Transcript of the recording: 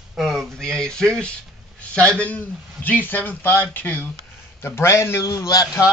Of the Asus G752, the brand new laptop.